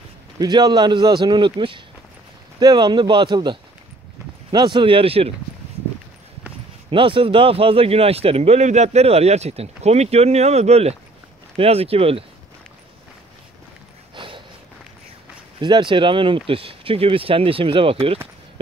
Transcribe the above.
Yüce Allah'ın rızasını unutmuş. Devamlı batılda. Nasıl yarışırım? Nasıl daha fazla günah işlerim? Böyle bir dertleri var gerçekten. Komik görünüyor ama böyle. Ne yazık ki böyle. Biz her şeye rağmen umutluyuz. Çünkü biz kendi işimize bakıyoruz.